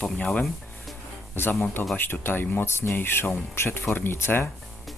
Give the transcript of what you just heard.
Wspomniałem, zamontować tutaj mocniejszą przetwornicę.